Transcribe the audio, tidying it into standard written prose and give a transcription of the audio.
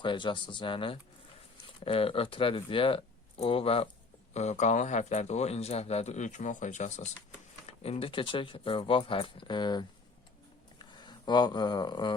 Oxuyacaqsınız, yəni ötrədir deyə O və qalın hərflərdə O, incə hərflərdə Ü kimi oxuyacaqsınız. İndi keçək vav hərf. Vav.